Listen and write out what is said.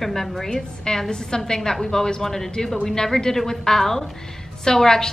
Memories, and this is something that we've always wanted to do, but we never did it with Al. So we're actually